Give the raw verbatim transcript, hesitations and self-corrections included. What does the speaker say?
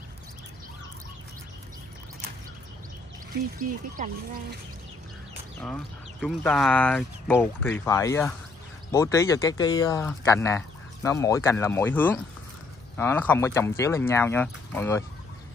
Chia chia cái cành ra. Đó. Chúng ta buộc thì phải bố trí cho các cái cành nè, nó mỗi cành là mỗi hướng. Đó, nó không có chồng chéo lên nhau nha mọi người.